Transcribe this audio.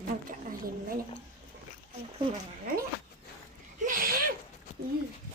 เราจะเห็นไหมเนี่ย มันคือหมานะเนี่ย